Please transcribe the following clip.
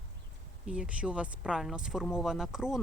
І якщо у вас правильно сформована крона,